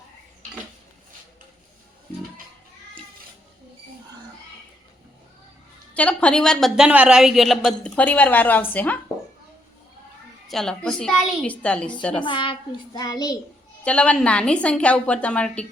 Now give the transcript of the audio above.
ચલો, ફરીવાર બધાનો વારો આવી ગયો એટલે ફરીવાર વારો આવશે. હા, ચલો, પછી. 45. 45, સરસ. 45. ચલો, હવે નાની સંખ્યા ઉપર તમારે ટીક.